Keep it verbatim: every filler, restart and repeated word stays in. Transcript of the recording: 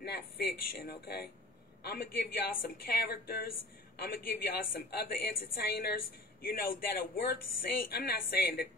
Not fiction, okay? I'm gonna give y'all some characters. I'm gonna give y'all some other entertainers, you know, that are worth seeing. I'm not saying that.